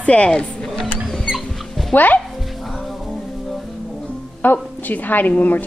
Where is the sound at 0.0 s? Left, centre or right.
Left.